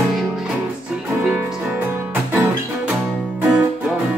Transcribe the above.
Should she see fit.